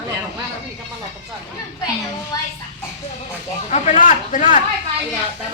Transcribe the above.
เอาไปรอดไปรอด